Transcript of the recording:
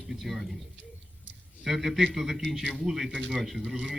Спеціальність. Це для тих, хто закінчує вузи і так далі. Зрозуміло.